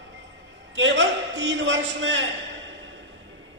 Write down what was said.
केवल 3 वर्ष में।